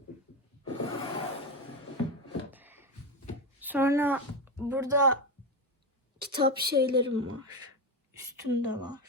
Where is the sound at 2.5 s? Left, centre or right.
Centre.